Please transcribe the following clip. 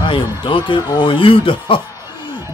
I am dunking on you, dog.